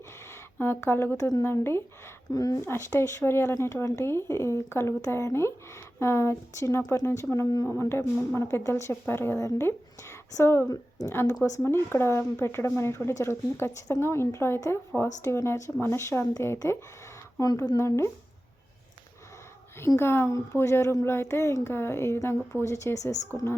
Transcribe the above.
కలుగుతుందండి. అష్టైశ్వర్యాలు అనేటువంటివి కలుగుతాయని చిన్నప్పటి నుంచి మనం అంటే మన పెద్దలు చెప్పారు కదండి. సో అందుకోసమని ఇక్కడ పెట్టడం అనేటువంటి జరుగుతుంది. ఖచ్చితంగా ఇంట్లో అయితే పాజిటివ్ ఎనర్జీ, మనశ్శాంతి అయితే ఉంటుందండి. ఇంకా పూజ రూమ్లో అయితే ఇంకా ఈ విధంగా పూజ చేసేసుకున్నాను.